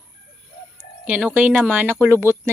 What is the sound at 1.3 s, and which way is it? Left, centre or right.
Speech, centre.